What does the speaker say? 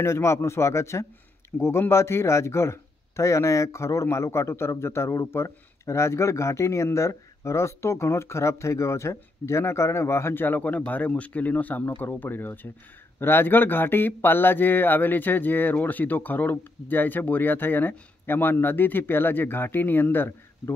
ન્યૂઝમાં આપનું સ્વાગત છે. ઘોઘંબાથી રાજગઢ થઈ અને ખરોડ માલુકાટુ તરફ જતા રોડ ઉપર રાજગઢ ઘાટીની અંદર રસ્તો ઘણો જ ખરાબ થઈ ગયો છે, જેના કારણે વાહન ચાલકોને ભારે મુશ્કેલીનો સામનો કરવો પડી રહ્યો છે. રાજગઢ ઘાટી પાલ્લા જે આવેલી છે, જે રોડ સીધો ખરોડ જાય છે બોરિયા થઈ, અને એમાં નદીથી પહેલાં જે ઘાટીની અંદર